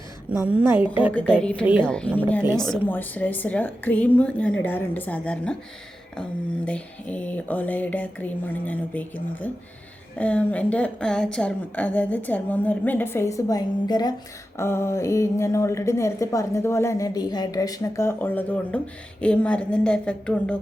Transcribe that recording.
നന്നായിട്ട് ഫ്രീ ആവും നമ്മുടെ ഫേസ്. ഒരു മോയ്സ്ചറൈസർ ക്രീം ഞാൻ ഇടാറുണ്ട് സാധാരണ. ഈ ഒലയുടെ ക്രീമാണ് ഞാൻ ഉപയോഗിക്കുന്നത്. എന്റെ ചർമ്മം, അതായത് ചർമ്മം എന്ന് പറയുമ്പോൾ എന്റെ ഫേസ് ഭയങ്കര ഈ ഞാൻ ഓൾറെഡി നേരത്തെ പറഞ്ഞതുപോലെ തന്നെ ഡീഹൈഡ്രേഷനൊക്കെ ഉള്ളതുകൊണ്ടും ഈ മരുന്നിന്റെ എഫക്റ്റ് കൊണ്ടും.